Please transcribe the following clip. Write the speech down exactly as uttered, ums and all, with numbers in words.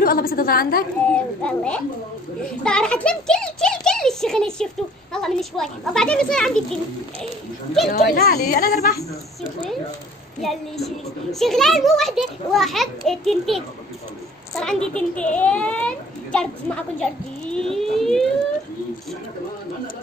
الله بس هدول عندك. والله طبعا رح تلم كل كل كل الشغل اللي شفته هلا من شوي، وبعدين بيصير عندي كل كل كل لا علي أنا ربحت. شغل يلي شغلين مو وحده، واحد تنتين، صار عندي تنتين. جردي معكم جردي.